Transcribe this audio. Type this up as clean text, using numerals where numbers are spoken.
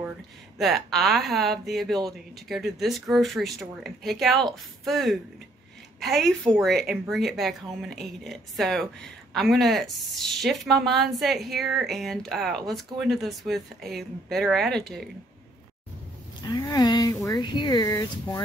That I have the ability to go to this grocery store and pick out food, pay for it, and bring it back home and eat it. So I'm gonna shift my mindset here, and let's go into this with a better attitude. All right, we're here. It's pouring.